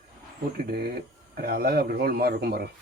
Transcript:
உருட்டிட்டு அது அழகாக அப்படி ரோல் மாதிரி இருக்கும் பாருங்கள்.